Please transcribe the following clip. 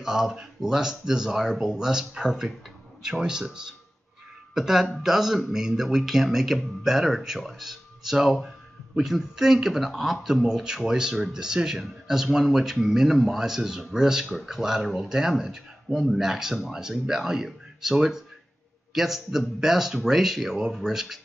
Of less desirable, less perfect choices. But that doesn't mean that we can't make a better choice. So we can think of an optimal choice or a decision as one which minimizes risk or collateral damage while maximizing value. So it gets the best ratio of risk